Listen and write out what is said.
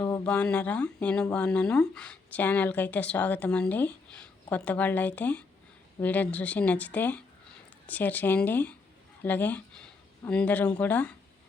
బాగున్నారా? నేను బాగున్నాను. ఛానల్కి అయితే స్వాగతం అండి. కొత్త వాళ్ళు అయితే వీడియోని చూసి నచ్చితే షేర్ చేయండి. అలాగే అందరం కూడా.